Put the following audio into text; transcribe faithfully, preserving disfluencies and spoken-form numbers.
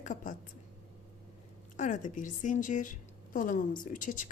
Kapattım. Arada bir zincir, dolamamızı üçe çıkarttım.